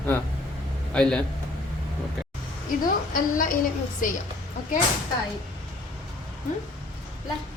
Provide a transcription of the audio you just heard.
ആ, ആയില്ലേ? ഓക്കെ. ഇത് എല്ലാം ഇതിൽ മിക്സ് ചെയ്യാം. ഓക്കെ, ആയി. അല്ലേ?